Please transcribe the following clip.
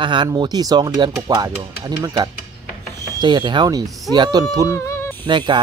อาหารหมูที่ 2 เดือนกว่าๆ อยู่ อันนี้มันก็จะเฮ็ดให้เฮานี่เสียต้นทุนในกา